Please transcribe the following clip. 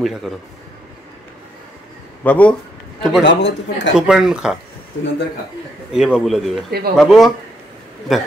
मीठा करो. बाबू, तू पण. बाबू, तू पण खा. तू पण खा. तू नंतर खा. ये, बाबूला देऊया. ते बाबू. बाबू, धर.